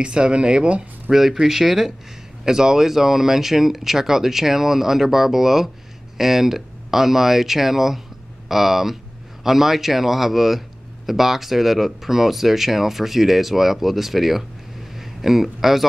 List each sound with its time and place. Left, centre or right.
0.0 s speech: right
1.1 s a man's voice: centre